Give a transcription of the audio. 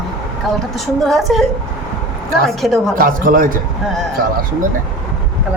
কালারটা তো সুন্দর হয়েছে না, খেতেও ভালো। কাঁচকলা হয়েছে। হ্যাঁ। কালার সুন্দর না।